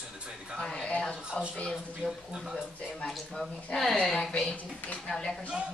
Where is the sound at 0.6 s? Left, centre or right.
Centre.